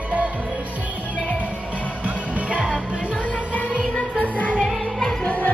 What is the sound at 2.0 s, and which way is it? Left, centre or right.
Music, right.